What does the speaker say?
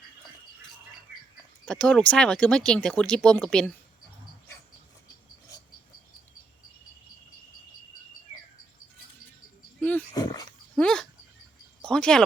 ปะโท ลูกชายข้อยคือมาเก่งแต่ขุดขี้โปมก็เป็น ของแท้เหรอ